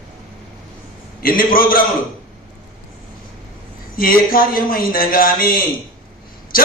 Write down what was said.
ఎన్ని ప్రోగ్రాములు, ఏ కార్యమైనా గాని.